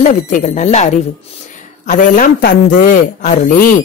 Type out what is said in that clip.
வித்தைகள், நல்ல அறிவு, அதையெல்லாம் தந்து அருளி.